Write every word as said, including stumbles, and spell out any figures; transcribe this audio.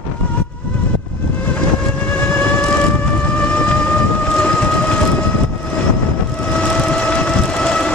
(no speech)